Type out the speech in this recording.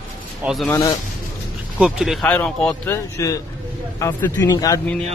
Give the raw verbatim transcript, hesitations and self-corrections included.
Hozir mana ko'pchilik hayron qolyapti. Shu avtotuning admini.